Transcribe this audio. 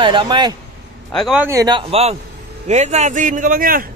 Này đã may. Đấy các bác nhìn ạ, vâng. Ghế da zin các bác nhá.